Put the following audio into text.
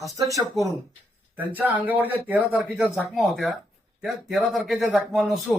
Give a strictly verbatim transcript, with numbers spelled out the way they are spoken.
हस्तक्षेप करून त्यांच्या अंगावर ज्या तेरा तारखेच्या जखमा होत्या, त्या तेरा तारखेच्या जखमा नसून.